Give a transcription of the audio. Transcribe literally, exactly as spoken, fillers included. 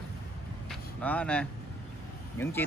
Đó nè, những chi.